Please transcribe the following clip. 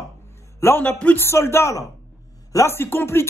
Là, on n'a plus de soldats, là. Là, c'est compliqué.